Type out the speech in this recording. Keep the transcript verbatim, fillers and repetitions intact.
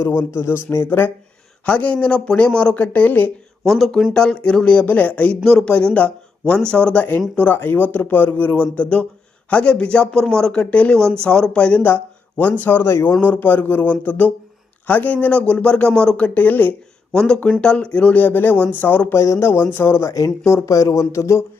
ಇರುವಂಥದ್ದು ಸ್ನೇಹಿತರೆ. ಹಾಗೆ ಇಂದಿನ ಪುಣೆ ಮಾರುಕಟ್ಟೆಯಲ್ಲಿ ಒಂದು ಕ್ವಿಂಟಾಲ್ ಈರುಳ್ಳಿಯ ಬೆಲೆ ಐದುನೂರು ರೂಪಾಯಿಯಿಂದ ಒಂದು ಸಾವಿರದ ಎಂಟುನೂರ ಐವತ್ತು ರೂಪಾಯಿವರೆಗೂ ಇರುವಂಥದ್ದು. ಹಾಗೆ ಬಿಜಾಪುರ ಮಾರುಕಟ್ಟೆಯಲ್ಲಿ ಒಂದು ಸಾವಿರ ರೂಪಾಯಿಯಿಂದ ಒಂದು ಸಾವಿರದ ಏಳ್ನೂರು ರೂಪಾಯಿವರೆಗೂ ಇರುವಂಥದ್ದು. ಹಾಗೆ ಇಂದಿನ ಗುಲ್ಬರ್ಗ ಮಾರುಕಟ್ಟೆಯಲ್ಲಿ ಒಂದು ಕ್ವಿಂಟಾಲ್ ಈರುಳ್ಳಿಯ ಬೆಲೆ ಒಂದು ಸಾವಿರ ರೂಪಾಯಿಯಿಂದ ಒಂದು ಸಾವಿರದ ಎಂಟುನೂರು ರೂಪಾಯಿ ಇರುವಂಥದ್ದು.